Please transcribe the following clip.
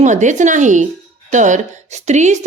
मध्येच नाही तर स्त्री.